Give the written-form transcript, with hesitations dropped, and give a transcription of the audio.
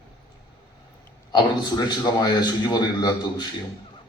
അവർക്ക് സുരക്ഷിതമായ ശുചിമുറികളില്ലാത്ത വിഷയം.